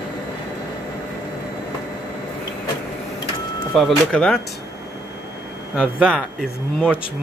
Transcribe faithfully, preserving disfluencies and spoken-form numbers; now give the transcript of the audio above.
If I have a look at that. Now that is much,